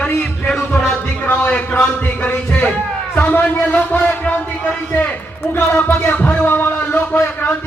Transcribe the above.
ગરીબ ખેડૂતોના દીકરાઓએ ક્રાંતિ કરી છે, સામાન્ય લોકોએ ક્રાંતિ કરી છે, ઉઘાડા પગે ફરવા વાળા લોકોએ ક્રાંતિ.